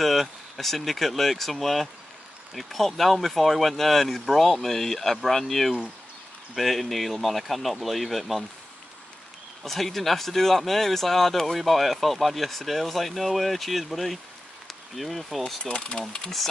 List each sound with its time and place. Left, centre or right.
0.0 s speech: centre
9.6 s speech: centre
15.6 s speech: left